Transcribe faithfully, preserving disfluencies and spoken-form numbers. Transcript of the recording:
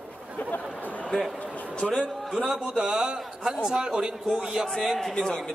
네, 저는 누나보다 한 살 어린 고이 학생 김민성입니다.